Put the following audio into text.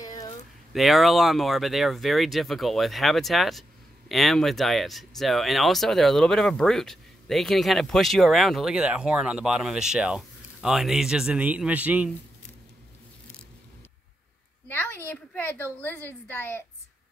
They are a lawnmower, but they are very difficult with habitat and with diet. And also they're a little bit of a brute. They can kind of push you around. Look at that horn on the bottom of his shell. Oh, and he's just an eating machine. Now we need to prepare the lizard's diets.